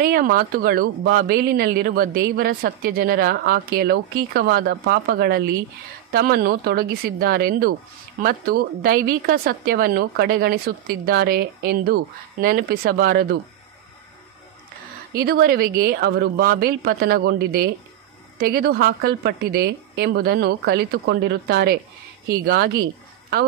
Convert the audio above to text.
ಕೊನೆಯ ಮಾತುಗಳು ಬಾಬೆಲಿನಲ್ಲಿರುವ ದೇವರ ಸತ್ಯಜನರ ಆಕೆಯ ಲೌಕಿಕವಾದ ಪಾಪಗಳಲ್ಲಿ ತಮ್ಮನ್ನು ತೊಡಗಿಸಿದ್ದಾರೆಂದು ಮತ್ತು ದೈವಿಕ ಸತ್ಯವನ್ನು ಕಡೆಗಣಿಸುತ್ತಿದ್ದಾರೆ ಎಂದು ನೆನಪಿಸಬಾರದು. ಇದುವರೆಗೆ ಅವರು ಬಾಬೆಲ್ ಪತನಗೊಂಡಿದೆ, ತೆಗೆದುಹಾಕಲ್ಪಟ್ಟಿದೆ ಎಂಬುದನ್ನು ಕಲಿತುಕೊಂಡಿರುತ್ತಾರೆ. ಹೀಗಾಗಿ.